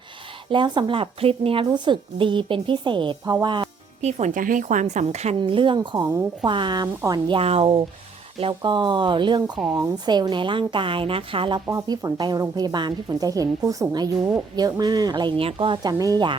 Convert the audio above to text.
แล้วสำหรับคลิปนี้รู้สึกดีเป็นพิเศษ เพราะว่าพี่ฝนจะให้ความสำคัญเรื่องของความอ่อนเยาว์แล้วก็เรื่องของเซลล์ในร่างกายนะคะ แล้วพอพี่ฝนไปโรงพยาบาลพี่ฝนจะเห็นผู้สูงอายุเยอะมากอะไรเงี้ยก็จะไม่อยาก